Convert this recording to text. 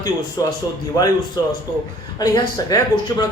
उत्सव असतो, दिवाळी उत्सव असतो आणि ह्या सगळ्या गोष्टी.